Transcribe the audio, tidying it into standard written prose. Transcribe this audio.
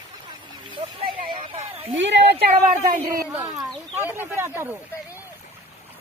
మీరే వచ్చి అడబడతాండ్రి.